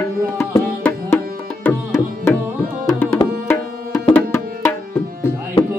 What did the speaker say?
Radha Madhav. Jai.